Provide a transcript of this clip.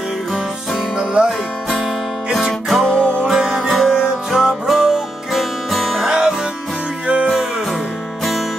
Who's seen the light? It's a cold and it's a broken hallelujah.